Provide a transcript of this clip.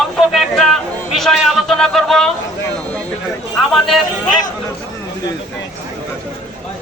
অল্প একটা বিষয়ে আলোচনা করব। আমাদের এক।